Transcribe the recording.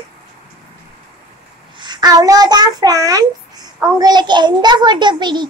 அவ்வளோதான் ஃப்ரெண்ட்ஸ். உங்களுக்கு எந்த ஃபுட்டு பிடிக்கும்?